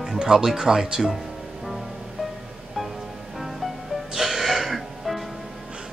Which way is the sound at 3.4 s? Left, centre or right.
Centre.